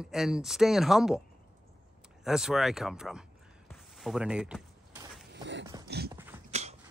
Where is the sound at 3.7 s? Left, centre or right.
Centre.